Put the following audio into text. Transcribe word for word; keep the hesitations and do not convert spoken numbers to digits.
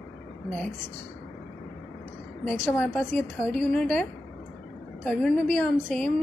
Next next हमारे पास ये third unit है। थर्ड यूनिट में भी हम सेम।